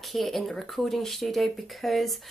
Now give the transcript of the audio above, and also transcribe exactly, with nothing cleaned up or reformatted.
Here in the recording studio because